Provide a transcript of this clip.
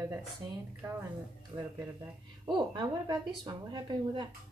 That sand color and a little bit of that. Oh, and what about this one? What happened with that?